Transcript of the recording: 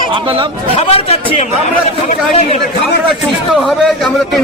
আপনার নাম? খাবার চাচ্ছি আমরা। আমরা কিছু চাইনি, আমরা সুস্থভাবে আমাদের।